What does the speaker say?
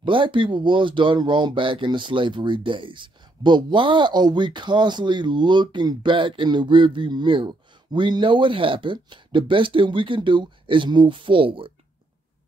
Black people was done wrong back in the slavery days. But why are we constantly looking back in the rearview mirror? We know it happened. The best thing we can do is move forward.